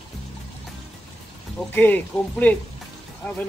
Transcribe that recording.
Okay, complete. Have a